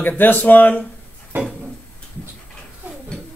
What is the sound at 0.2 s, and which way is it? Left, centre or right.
Speech, left.